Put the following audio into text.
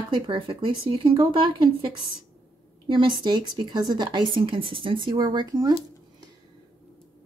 Perfectly. So you can go back and fix your mistakes because of the icing consistency we're working with.